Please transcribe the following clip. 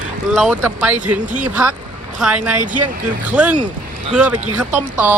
เราจะไปถึงที่พักภายในเที่ยงคืนครึ่ง เพื่อไปกินข้าวต้มต่อ